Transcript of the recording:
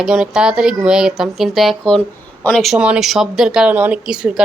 আগে অনেক তাড়াতাড়ি ঘুমিয়ে যেতাম, কিন্তু এখন অনেক সময় অনেক শব্দের কারণে, অনেক কিছুর কারণে।